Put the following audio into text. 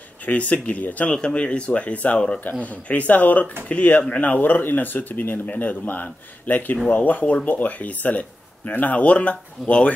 Xiise geliya. Channelka magaciisa waa Xiisaha Wararka. Xiisaha Wararka keliya micnaha warar inaan soo tabinayno micnaheedu ma ahan, laakiin waa wax walba oo xiise leh. Micnaha warna waa.